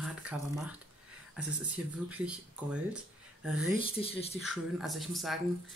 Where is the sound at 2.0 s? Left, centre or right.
Centre.